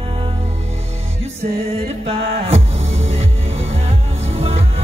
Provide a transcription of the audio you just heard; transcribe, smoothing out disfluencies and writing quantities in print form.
You said if I